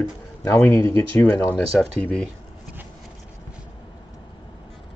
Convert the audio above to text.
Now we need to get you in on this FTB.